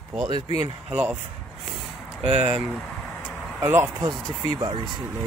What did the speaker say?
But there's been a lot of positive feedback recently.